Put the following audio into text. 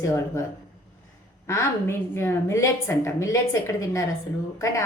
వాళ్ళు కాదు. మిల్లెట్స్ అంట. మిల్లెట్స్ ఎక్కడ తిన్నారు అసలు? కానీ.